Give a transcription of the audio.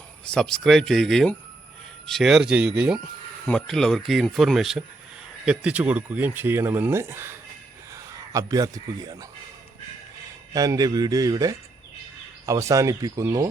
Subscribe ചെയ്യുകയും share ചെയ്യുകയും മറ്റുള്ളവർക്ക് ഈ ഇൻഫർമേഷൻ എത്തിച്ചു കൊടുക്കുകയും ചെയ്യണമെന്ന് അഭ്യർത്ഥിക്കുകയാണ്. ഞാൻ എന്റെ വീഡിയോ ഇവിടെ അവസാനിപ്പിക്കുന്നു.